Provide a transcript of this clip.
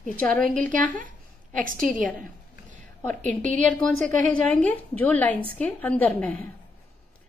ये चारों एंगल क्या है? एक्सटीरियर है। और इंटीरियर कौन से कहे जाएंगे? जो लाइंस के अंदर में है।